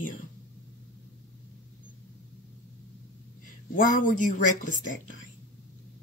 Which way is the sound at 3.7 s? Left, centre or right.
Left.